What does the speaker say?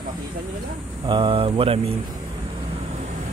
What I mean.